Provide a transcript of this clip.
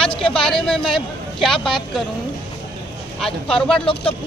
आज के बारे में मैं क्या बात करूं, आज फॉरवर्ड लोग तो।